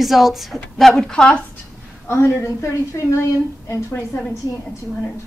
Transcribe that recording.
Result that would cost $133 million in 2017 and 200.